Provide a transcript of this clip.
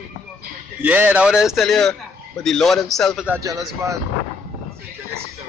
Yeah, that what I was telling you. But the Lord himself is a jealous man.